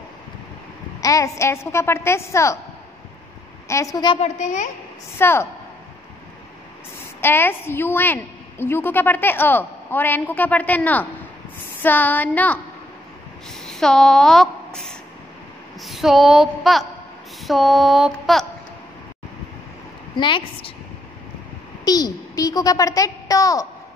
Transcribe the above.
S, S को क्या पढ़ते हैं? स। एस को क्या पढ़ते हैं? स। SUN, you को क्या पढ़ते हैं? अ, और एन को क्या पढ़ते हैं? न। सन, socks, soap, soap. Next T, T को क्या पढ़ते हैं? ट।